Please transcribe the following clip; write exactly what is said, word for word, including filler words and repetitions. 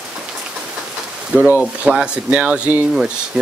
Good old plastic Nalgene, which, you